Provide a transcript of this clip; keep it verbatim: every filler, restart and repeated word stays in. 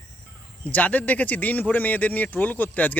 যাদের দেখেছি দিন ভরে মেয়েদের নিয়ে ট্রোল করতে, আজকে।